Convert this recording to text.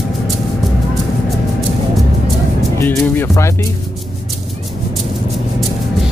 You gonna be a fry thief?